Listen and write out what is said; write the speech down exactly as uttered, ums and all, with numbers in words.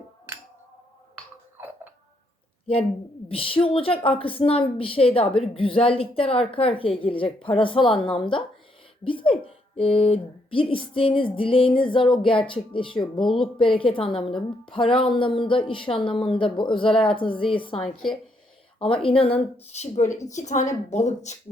Yani bir şey olacak, arkasından bir şey daha, böyle güzellikler arka arkaya gelecek parasal anlamda. Bir de e, bir isteğiniz, dileğiniz var, o gerçekleşiyor. Bolluk, bereket anlamında, bu para anlamında, iş anlamında, bu özel hayatınız değil sanki. Ama inanın böyle iki tane balık çıkmış.